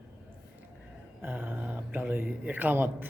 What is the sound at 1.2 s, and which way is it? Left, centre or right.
Speech, right.